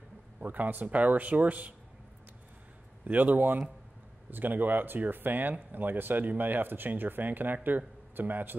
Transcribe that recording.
or constant power source. The other one is going to go out to your fan, and like I said, you may have to change your fan connector to match